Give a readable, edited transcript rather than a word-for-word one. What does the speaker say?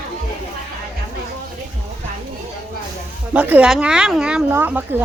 มะเขืองามงามเนาะ มะเขือ